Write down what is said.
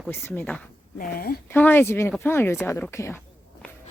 있습니다. 네. 평화의 집이니까 평화를 유지하도록 해요.